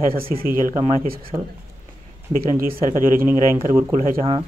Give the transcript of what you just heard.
SSC CGL का math special Vikramjit sir का जो रीजनिंग रैंकर गुरुकुल है, जहां।